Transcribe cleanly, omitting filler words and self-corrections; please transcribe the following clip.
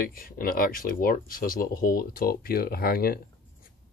And it actually works. Has a little hole at the top here to hang it.